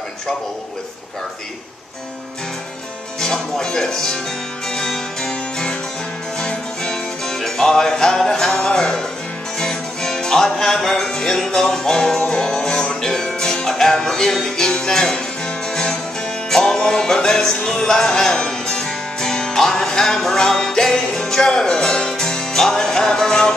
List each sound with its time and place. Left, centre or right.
3.2 s speech: centre
4.7 s music: centre